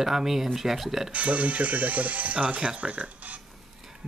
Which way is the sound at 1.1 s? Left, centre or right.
Right.